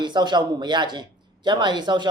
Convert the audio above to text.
စောင့်ရှောက်မှုမရခြင်း၊ကျန်းမာရေးစောင့်ရှောက်